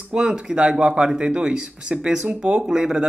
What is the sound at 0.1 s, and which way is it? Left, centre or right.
Speech, centre.